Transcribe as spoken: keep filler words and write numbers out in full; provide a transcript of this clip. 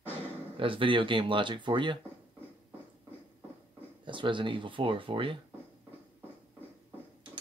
That's video game logic for you. That's Resident Evil four for you.